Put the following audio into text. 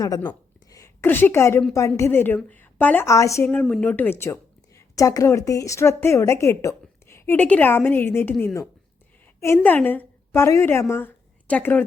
നടന്നു. കൃഷിക്കാരും പണ്ഡിതരും പല ആശയങ്ങൾ മുന്നോട്ട് വെച്ചു. ചക്രവർത്തി ശ്രദ്ധയോടെ കേട്ടു. ഇടയ്ക്ക് രാമൻ എഴുന്നേറ്റ് നിന്നു. എന്താണ്? പറയൂ രാമ. ചക്രവർത്തി.